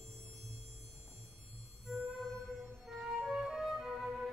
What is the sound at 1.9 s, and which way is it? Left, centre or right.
Music, centre.